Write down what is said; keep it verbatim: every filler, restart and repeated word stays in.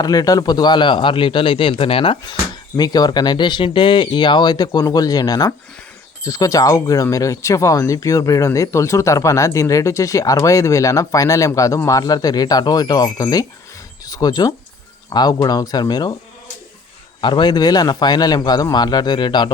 ఆరు లీటర్లు పొద్దుగాల ఆరు లీటర్లు అయితే వెళ్తున్నాయన్న. మీకు ఎవరికైనా ఇంట్రెస్ట్ ఉంటే ఈ ఆవు అయితే కొనుగోలు చేయండి అన్న. చూసుకోవచ్చు ఆవు కూడా మీరు, హెచ్ఎఫ్ ఉంది, ప్యూర్ బ్రీడ్ ఉంది, తొలసూరు తరపున. దీని రేట్ వచ్చేసి అరవై ఐదు వేలు అన్న. ఫైనల్ ఏం కాదు, మాట్లాడితే రేట్ అటో ఇటో అవుతుంది. చూసుకోవచ్చు ఆవు కూడా ఒకసారి మీరు. అరవై ఐదు వేలు అన్న, ఫైనల్ ఏం కాదు, మాట్లాడితే రేట్ అటో.